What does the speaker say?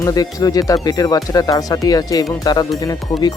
দেখছিল যে তার পেটের বাচ্চাটা তার সাথেই আছে এবং তারা দুজনে খুবই।